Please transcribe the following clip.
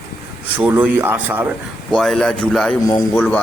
16ই আষাঢ় 1 জুলাই মঙ্গলবার।